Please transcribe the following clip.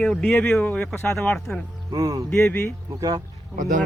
DAB ఎక్కువ శాతం వాడుతాను. డిఏబి. ఇంకా?